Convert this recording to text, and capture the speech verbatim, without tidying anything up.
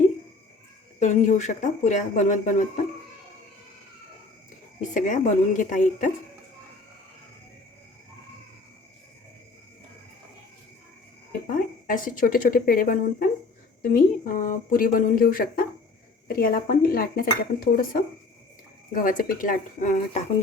तळून घेऊ शकता पुऱ्या बनवत बनवत पण. मी सगळ्या बनवून घेत आहे इथंच. हे पहा, असे छोटे छोटे पेढे बनवून पण तुम्ही पुरी बनवून घेऊ शकता. तर याला पण लाटण्यासाठी आपण थोडंसं गव्हाचं पीठ लाट टाकून.